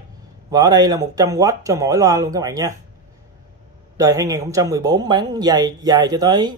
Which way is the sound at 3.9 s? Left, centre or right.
Centre.